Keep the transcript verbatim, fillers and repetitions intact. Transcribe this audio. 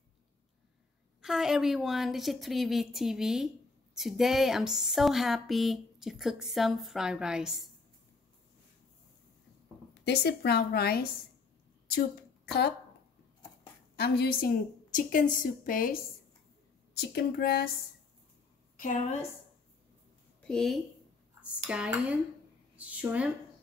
Hi everyone, this is three V T V. Today I'm so happy to cook some fried rice. This is brown rice, two cup. I'm using chicken soup base, chicken breast, carrots, pea, scallion, shrimp.